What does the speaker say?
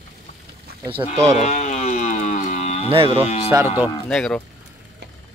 Ese toro negro, sardo negro.